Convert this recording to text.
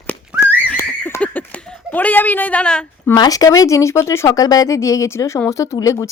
পড়ে যাবি নয়, দাঁড়া। মাসকাবারির জিনিসপত্র সকালবেলাতে দিয়ে গেছিলো, সমস্ত তুলে গুছিয়ে।